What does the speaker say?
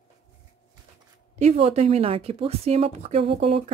E vou terminar aqui por cima, porque eu vou colocar